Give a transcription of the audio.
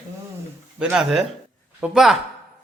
બના છે પપ્પા.